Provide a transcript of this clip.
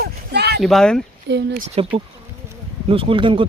నీ బాధ ఏంది? ఏం లేదు. చెప్పు. నువ్వు స్కూల్కి ఎందుకు?